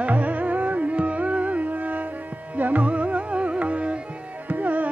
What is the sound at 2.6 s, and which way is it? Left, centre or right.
Carnatic music, right.